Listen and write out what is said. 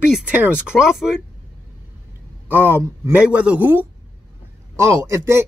Beats Terence Crawford. Mayweather who? Oh, if they